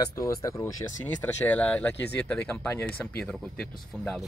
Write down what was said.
Sta croce, a sinistra c'è la chiesetta di campagna di San Pietro col tetto sfondato.